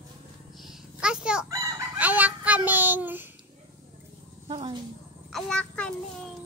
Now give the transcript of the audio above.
Kaso, ala kaming.